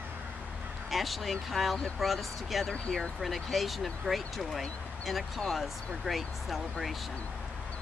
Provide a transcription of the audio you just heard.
Ashley and Kyle have brought us together here for an occasion of great joy and a cause for great celebration.